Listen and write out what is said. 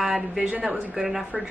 Had vision that was good enough for